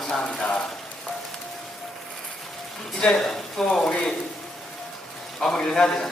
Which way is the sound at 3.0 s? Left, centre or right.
Centre.